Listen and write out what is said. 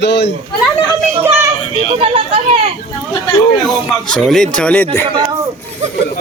Wala na kaming gas! Dito na lang kami. Solid, solid.